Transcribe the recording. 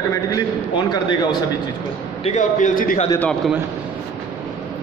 Automatically on कर देगा वो सभी चीज़ को, ठीक है। और PLC दिखा देता हूँ आपको मैं।